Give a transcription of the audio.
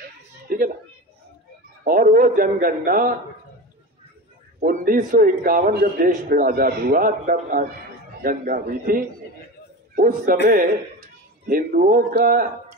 ठीक है ना। और वो जनगणना 1951 जब देश आजाद हुआ तब गणना हुई थी। उस समय हिंदुओं का।